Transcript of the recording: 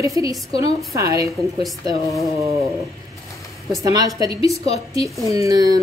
Preferiscono fare con questa malta di biscotti un